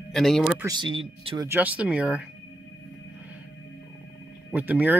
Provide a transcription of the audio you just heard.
And then you want to proceed to adjust the mirror with the mirror.